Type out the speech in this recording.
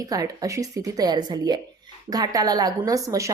घाट अशी स्थिती तयार झाली आहे. घाटाला लागूनच स्मशान.